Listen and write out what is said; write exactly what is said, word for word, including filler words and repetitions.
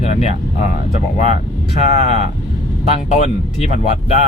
ฉะนั้นเนี่ยเอ่อจะบอกว่าค่า ตั้งต้นที่มันวัดได้